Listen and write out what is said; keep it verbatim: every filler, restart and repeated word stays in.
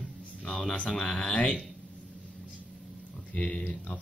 然后拿上来，OK，然后。